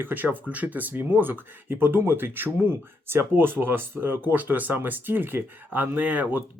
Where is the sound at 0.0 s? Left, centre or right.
Right.